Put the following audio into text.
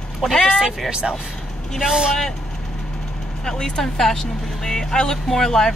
What do you have to say for yourself? You know what? At least I'm fashionably late. I look more lively.